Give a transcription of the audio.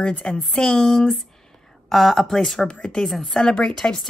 And sayings, a place for birthdays and celebrate type